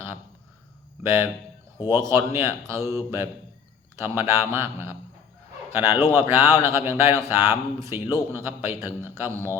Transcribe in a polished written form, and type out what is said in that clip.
นะครับ แบบหัวคนเนี่ยคือแบบ ธรรมดามากนะครับ ขนาดลูกมะพร้าวนะครับ ยังได้ทั้ง3-4 ลูกนะครับ ไปถึงก็หมอ